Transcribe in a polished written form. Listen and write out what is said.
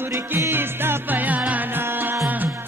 ترکی ستا په یارانه.